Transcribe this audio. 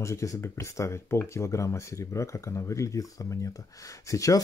Можете себе представить, полкилограмма серебра, как она выглядит, эта монета. Сейчас.